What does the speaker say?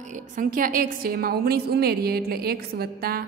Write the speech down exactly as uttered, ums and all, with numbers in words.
સંખ્યા એક્સ છે એમાં ઓગણીસ ઉમેરીએ એટલે એક્સ વત્તા.